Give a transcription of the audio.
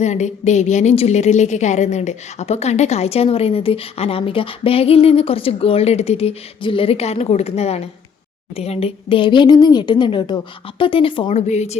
കണ്ട് ദേവയാനിയും ജ്വല്ലറിയിലേക്ക് കയറുന്നുണ്ട്. അപ്പോൾ കണ്ട കാഴ്ച എന്ന് പറയുന്നത് അനാമിക ബാഗിൽ നിന്ന് കുറച്ച് ഗോൾഡ് എടുത്തിട്ട് ജ്വല്ലറിക്കാരന് കൊടുക്കുന്നതാണ്. ഇത് കണ്ട് ദേവയാനൊന്ന് ഞെട്ടുന്നുണ്ട് കേട്ടോ. അപ്പം തന്നെ ഫോൺ ഉപയോഗിച്ച്.